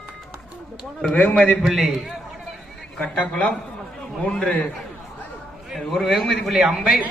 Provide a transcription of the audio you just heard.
வெகுமதி புள்ளி கட்டக்குளம் 3. ஒரு வெகுமதி புள்ளி அம்பை.